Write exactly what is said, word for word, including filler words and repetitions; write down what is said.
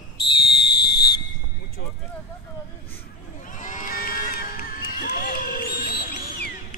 Mucho.